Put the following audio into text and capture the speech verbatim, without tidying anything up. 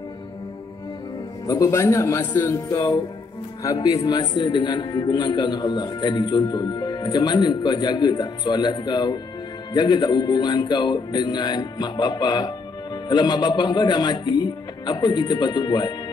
Berapa banyak masa kau habis masa dengan hubungan kau dengan Allah tadi contohnya? Macam mana kau jaga tak solat kau? Jaga tak hubungan kau dengan mak bapak? Kalau mak bapak kau dah mati, apa kita patut buat?